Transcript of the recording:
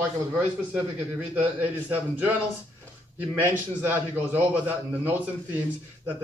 Was very specific. If you read the 87 journals, he mentions that, he goes over that in the notes and themes, that the